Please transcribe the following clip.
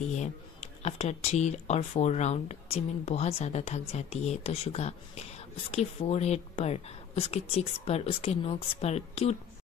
है। आफ्टर 3 और 4 round Jimin बहुत ज़्यादा थक जाती है, तो शुगा उसके फोरहेड पर, उसके चिक्स पर, उसके नोक्स पर क्यूट।